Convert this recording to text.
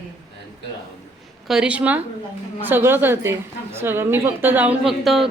करिश्मा सगळं करते, सगळं. मी फक्त जाऊन फक्त.